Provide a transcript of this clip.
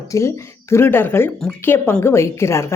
திருடர்கள் முக்கிய பங்கு வகிக்கிறார்கள்.